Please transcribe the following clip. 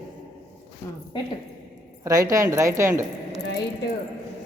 పెట్టు. Right hand, right hand. Right.